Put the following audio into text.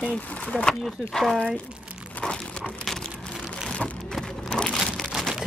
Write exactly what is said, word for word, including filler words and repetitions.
Okay, forgot to use this guy.